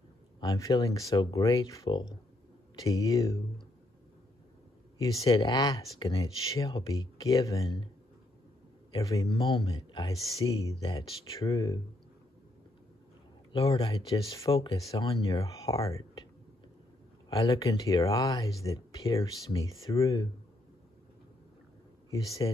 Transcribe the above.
I'm feeling so grateful to you. You said, ask and it shall be given. Every moment I see that's true. Lord, I just focus on your heart. I look into your eyes that pierce me through. You said,